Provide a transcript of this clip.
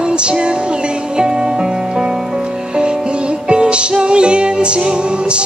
千里，你闭上眼睛。